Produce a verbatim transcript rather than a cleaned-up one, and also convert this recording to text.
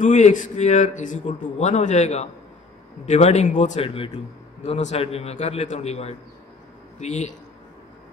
Two x square is equal to one हो जाएगा। Dividing both side by two, दोनों side में मैं कर लेता हूँ डिवाइड, तो ये।